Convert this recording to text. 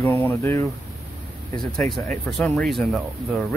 You're going to want to do is it takes, for some reason, the